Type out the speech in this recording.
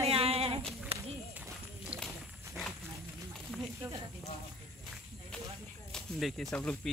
आए हैं। देखिए सब लोग।